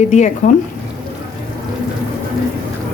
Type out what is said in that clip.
দিই এখন।